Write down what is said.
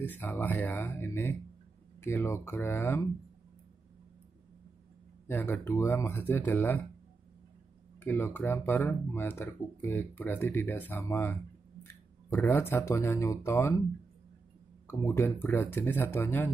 Salah ya, ini kilogram. Yang kedua maksudnya adalah kilogram per meter kubik, berarti tidak sama. Berat satuannya Newton, kemudian berat jenis satuannya.